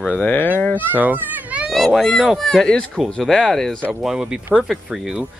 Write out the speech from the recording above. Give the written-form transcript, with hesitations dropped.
Over there, so, oh, I know, that is cool. So that is one would be perfect for you.